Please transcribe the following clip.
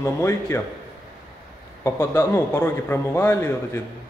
На мойке ну, пороги промывали, вот эти.